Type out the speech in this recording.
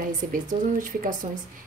Receber todas as notificações.